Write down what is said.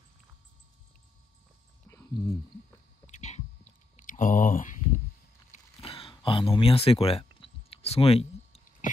うん。ああ。あ、飲みやすい、これ。すごい。